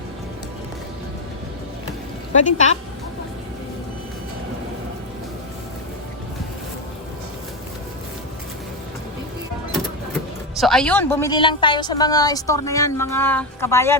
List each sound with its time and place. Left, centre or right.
2.4 s speech: centre
10.6 s a woman's voice: centre